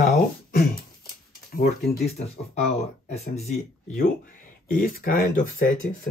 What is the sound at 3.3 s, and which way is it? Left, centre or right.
Speech, left.